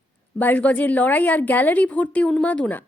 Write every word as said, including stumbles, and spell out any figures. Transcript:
বাইশ গজের লড়াই আর গ্যালারি ভর্তি উন্মাদনা।